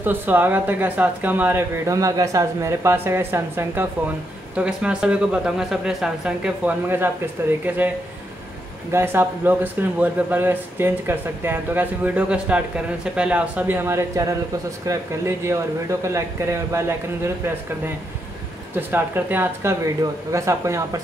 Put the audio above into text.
तो स्वागत है गाइस आज का हमारे वीडियो में। गाइस आज मेरे पास है सैमसंग का फ़ोन। तो गाइस मैं सभी को बताऊंगा अपने सैमसंग के फ़ोन में गाइस आप किस तरीके से गाइस आप lock screen wallpaper change कर सकते हैं। तो गाइस वीडियो को स्टार्ट करने से पहले आप सभी हमारे चैनल को सब्सक्राइब कर लीजिए और वीडियो को लाइक करें और बेल आइकन जरूर प्रेस कर दें। तो स्टार्ट करते हैं आज का वीडियो। तो गाइस आपको यहाँ पर।